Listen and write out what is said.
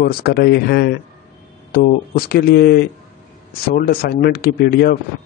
Course कर रहे हैं तो उसके लिए सोल्ड असाइनमेंट की पीडीएफ।